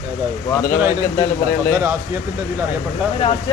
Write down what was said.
അബ്ദുറഹ്മാൻക്ക് എന്താണ് പറയാനുള്ളത്? രാഷ്ട്രീയത്തിന്റെ ഇതിൽ അറിയപ്പെട്ട.